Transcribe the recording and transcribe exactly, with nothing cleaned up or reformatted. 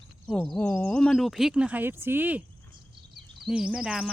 โอ้โห มาดูพริกนะคะ FC นี่แม่ดามา